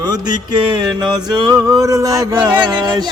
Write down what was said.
ওদিকে নজর লাগাস।